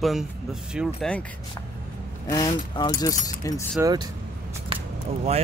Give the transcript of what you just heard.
Open the fuel tank and I'll just insert a wire.